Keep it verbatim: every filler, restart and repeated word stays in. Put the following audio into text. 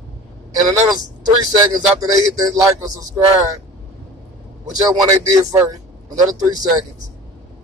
And another three seconds after they hit that like or subscribe, whichever one they did first, another three seconds.